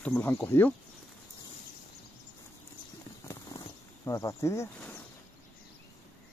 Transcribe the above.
Estos me los han cogido. No me fastidies.